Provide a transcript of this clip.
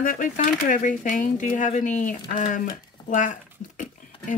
That we've gone through everything, do you have any